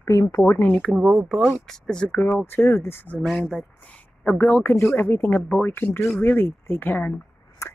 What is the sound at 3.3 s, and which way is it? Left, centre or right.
Speech, centre.